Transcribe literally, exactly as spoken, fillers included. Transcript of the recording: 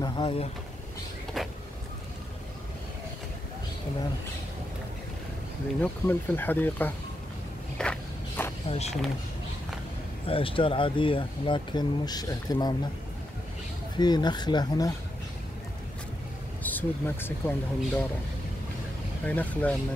النهاية. الآن لنكمل في الحديقة. هاي شنو؟ هاي أشجار عادية لكن مش اهتمامنا. في نخلة هنا، سود مكسيكو عندهم دارة. هاي نخلة من.